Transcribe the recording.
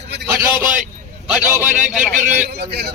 18 भाई, 18 भाई, 9 कर रहे।